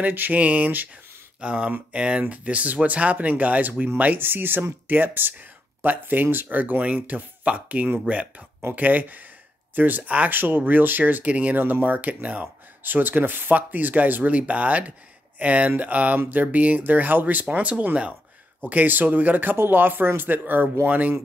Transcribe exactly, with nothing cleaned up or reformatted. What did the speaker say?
To change. Um, and this is what's happening, guys. We might see some dips, but things are going to fucking rip, okay? There's actual real shares getting in on the market now. So it's gonna fuck these guys really bad. And um, they're being, they're held responsible now. Okay, so we got a couple law firms that are wanting